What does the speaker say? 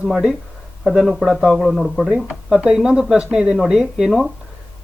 ಮಾಡಿ ಅದನ್ನು ಕೂಡ ತಾವುಗಳು ನೋಡ್ಕೊಡ್ರಿ. ಮತ್ತು ಇನ್ನೊಂದು ಪ್ರಶ್ನೆ ಇದೆ ನೋಡಿ, ಏನು?